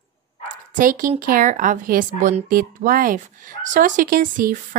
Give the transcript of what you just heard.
taking care of his buntit wife. So as you can see,